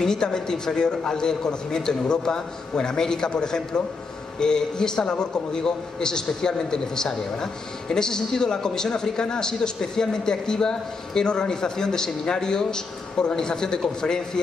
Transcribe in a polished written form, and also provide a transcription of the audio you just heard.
Infinitamente inferior al del conocimiento en Europa o en América, por ejemplo, y esta labor, como digo, es especialmente necesaria, ¿verdad? En ese sentido, la Comisión Africana ha sido especialmente activa en organización de seminarios, organización de conferencias.